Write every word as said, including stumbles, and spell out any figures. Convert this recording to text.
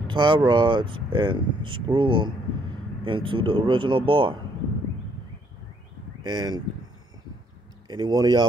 Tie rods and screw them into the original bar. And any one of y'all